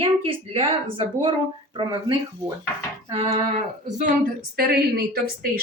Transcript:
Ємкість для забору промивних вод. Зонд стерильний товстий.